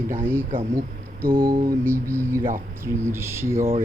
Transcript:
নায়িকা মুক্ত নিবিড় রাত্রির শিয়রে।